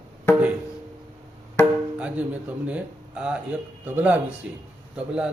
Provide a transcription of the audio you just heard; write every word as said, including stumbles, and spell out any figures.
આજે મેં તમને આ એક તબલા વિશે, તબલા.